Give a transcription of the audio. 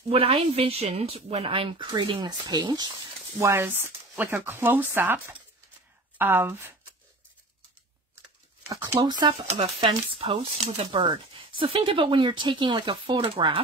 What I envisioned when I'm creating this page was like a close-up of a fence post with a bird. So think about when you're taking like a photograph.